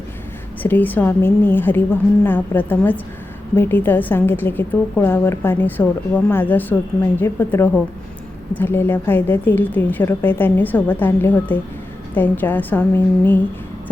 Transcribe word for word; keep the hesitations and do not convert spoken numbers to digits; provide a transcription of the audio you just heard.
श्रीस्वामींनी हरिभाऊंना प्रथमच भेटीतच सांगितले की तू कुळावर पाणी सोड व माझा सुत म्हणजे पुत्र हो. झालेल्या फायद्यातील तीनशे रुपये त्यांनी सोबत आणले होते. त्यांच्या स्वामींनी.